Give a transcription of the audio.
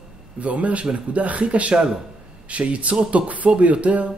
ואומר שבנקודה הכי קשה לו, שיצרו תוקפו ביותר,